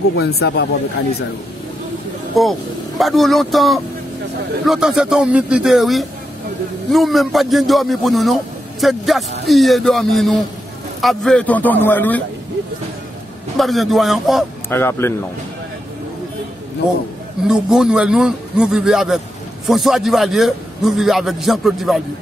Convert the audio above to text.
Konprann sa pa rapò avèk ane sa yo? Oh, m pa di w lontan, lontan se te yon mit li te ye wi. Nou menm pa t gen dòmi pou nou non. Se gaspiye dòmi nou ap veye tonton Nwèl wi. M pa bezwen di w anyen ankò. Raple n non. Bon, nou bon Nwèl nou, nou viv li avèk François Duvalier, nou viv li avèk Jean Claude Duvalier.